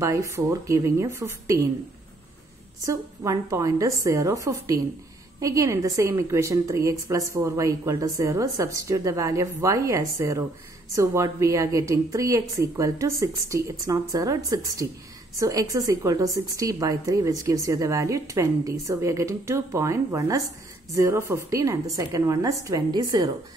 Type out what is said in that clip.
By 4 giving you 15. So one point is 0, 15. Again in the same equation 3x plus 4y equal to 0, substitute the value of y as 0. So what we are getting, 3x equal to 60. It's not 0, it's 60. So x is equal to 60 by 3, which gives you the value 20. So we are getting 2 point, one is 0, 15 and the second one is 20, 0.